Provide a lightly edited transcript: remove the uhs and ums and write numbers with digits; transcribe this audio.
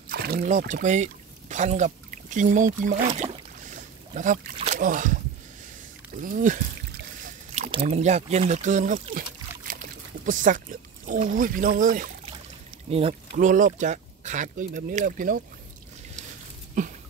มันรอบจะไปพันกับกิ่งมงกิ่งไม้ นะครับ โอ้ มันยากเย็นเหลือเกินครับ อุปสรรคโอ้ยพี่น้องเอ้ย นี่นะครับกลัวรอบจะขาดก็แบบนี้แล้วพี่น้อง